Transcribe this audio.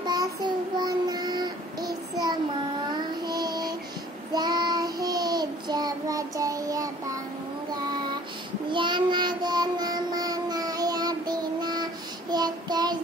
Basuvana Isamahe Jahe Java Jaya Banga Jana Gana Mana Yadina.